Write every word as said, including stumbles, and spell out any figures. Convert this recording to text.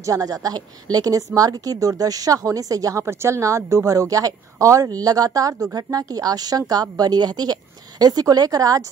जाना जाता है, लेकिन इस मार्ग की दुर्दशा होने से यहां पर चलना दूभर हो गया है और लगातार दुर्घटना की आशंका बनी रहती है। इसी को लेकर आज।